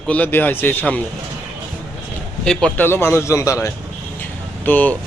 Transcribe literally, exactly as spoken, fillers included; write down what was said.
গুলো দেওয়া হয়েছে এই সামনে। এই পথটা হলো মানুষজন দাঁড়ায়। তো।